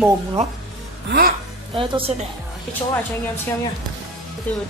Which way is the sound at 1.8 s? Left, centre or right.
Right.